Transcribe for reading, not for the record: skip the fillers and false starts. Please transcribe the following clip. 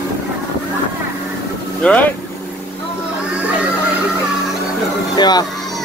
You alright? 可以吗？